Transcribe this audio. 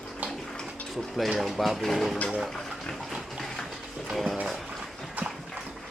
Supply ng baboy yung mga.